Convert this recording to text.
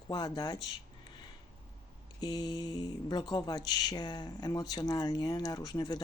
Odkładać i blokować się emocjonalnie na różne wydarzenia.